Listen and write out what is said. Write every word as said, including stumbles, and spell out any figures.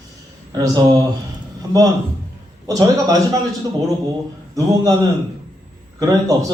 그래서 한번 뭐 저희가 마지막일지도 모르고 누군가는 그러니까 없어.